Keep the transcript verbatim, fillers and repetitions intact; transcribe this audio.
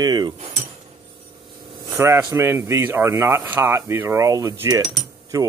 New. Craftsman, these are not hot. These are all legit tools.